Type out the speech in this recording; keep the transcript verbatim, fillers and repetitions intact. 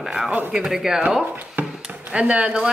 Out, give it a go. And then the last